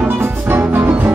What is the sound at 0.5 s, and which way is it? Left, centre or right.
Music, right.